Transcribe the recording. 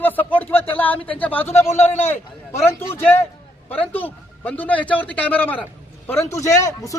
Support किंवा त्याला आम्ही त्यांच्या बाजूने बोलणारे नाही. परंतु बंधूंनो, याच्यावरती कॅमेरा मारा. परंतु जे मुसलमान